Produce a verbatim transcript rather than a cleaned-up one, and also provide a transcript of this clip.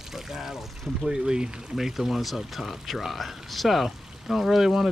But that'll completely make the ones up top dry. So don't really want to.